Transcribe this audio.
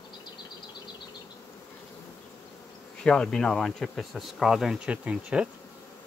Și albina va începe să scadă încet, încet.